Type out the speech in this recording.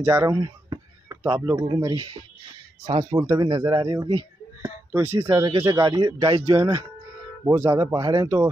जा रहा हूँ तो आप लोगों को मेरी सांस फूलते हुए नज़र आ रही होगी। तो इसी तरीके से गाड़ी गाइस जो है ना बहुत ज़्यादा पहाड़ हैं, तो।